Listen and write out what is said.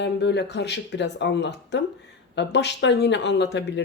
Ben böyle karışık biraz anlattım. Baştan yine anlatabilirim.